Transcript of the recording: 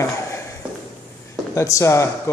Let's go.